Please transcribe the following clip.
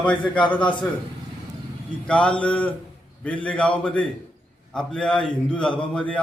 जमायचं कारण असं की काल बेल्हे गावामध्ये आपल्या हिंदू धर्मामध्ये.